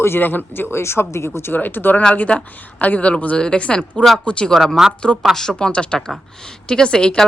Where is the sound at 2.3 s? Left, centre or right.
Centre.